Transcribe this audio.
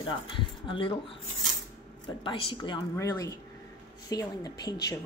It up a little, but basically I'm really feeling the pinch of